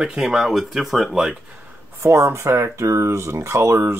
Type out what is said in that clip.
It came out with different like form factors and colors.